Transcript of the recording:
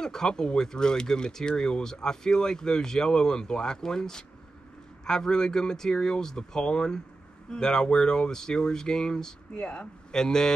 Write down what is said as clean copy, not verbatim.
A couple with really good materials. I feel like those yellow and black ones have really good materials. The pollen that I wear to all the Steelers games. Yeah. And then